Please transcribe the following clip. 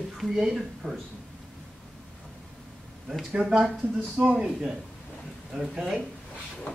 A creative person. Let's go back to the song again, okay?